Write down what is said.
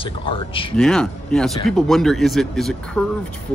Arch. Yeah, yeah. So people wonder, is it curved